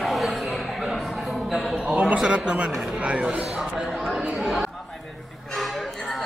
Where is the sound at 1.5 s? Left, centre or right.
Centre.